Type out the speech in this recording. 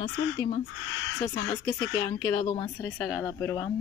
Las últimas, esas son las que se han quedado más rezagadas, pero van.